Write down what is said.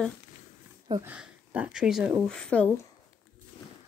Oh, batteries are all full.